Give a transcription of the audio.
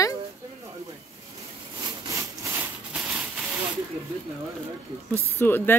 بصوا ده.